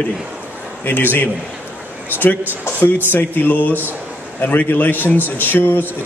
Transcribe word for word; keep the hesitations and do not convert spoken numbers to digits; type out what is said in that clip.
In New Zealand. Strict food safety laws and regulations ensures.